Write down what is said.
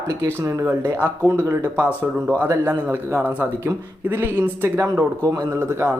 ആപ്ലിക്കേഷനുകളുടെ അക്കൗണ്ടുകളുടെ password ഉണ്ടോ അതെല്ലാം നിങ്ങൾക്ക് കാണാൻ സാധിക്കും. ഇതിൽ instagram.com എന്നുള്ളത് കാണും.